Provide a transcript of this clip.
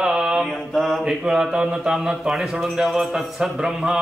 एक वेळा हातावरनं तामनात पाणी सोडून द्यावं. तत्सत ब्रह्मा.